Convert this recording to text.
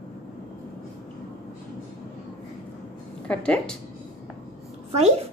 Cut it. 5.